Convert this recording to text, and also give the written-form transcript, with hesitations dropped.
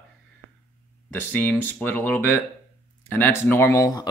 The seam split a little bit, and that's normal.